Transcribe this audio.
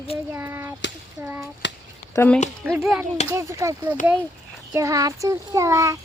તમે? ગુજરાતી, જય શ્રી કૃષ્ણ, જય જોહાર, શુભ સવાર.